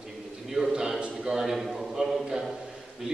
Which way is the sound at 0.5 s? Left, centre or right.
Centre.